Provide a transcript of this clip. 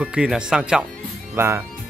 Cực kỳ là sang trọng và.